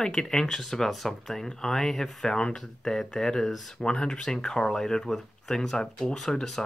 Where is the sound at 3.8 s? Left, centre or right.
Left.